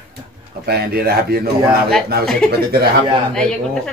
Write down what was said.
Kepengen direhab you know, nah, bisa cepet direhab. Iya. Nah, ya.